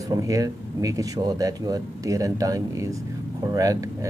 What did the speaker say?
From here, make it sure that your date and time is correct.